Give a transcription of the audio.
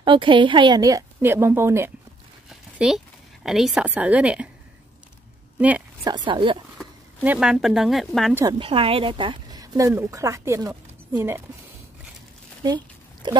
Okay ហើយអានេះនេះបងប្អូននេះស៊ីអានេះសក់ស្រូវនេះនេះសក់ស្រូវនេះបានប៉ុណ្ណឹងបានច្រើនផ្លែដែរតានៅនោះខ្លះទៀតនោះនេះនេះ។